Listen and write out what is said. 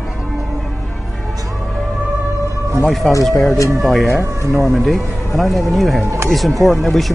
My father's buried in Bayeux in Normandy, and I never knew him. It's important that we should